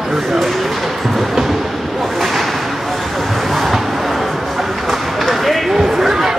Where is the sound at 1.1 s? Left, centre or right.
Centre.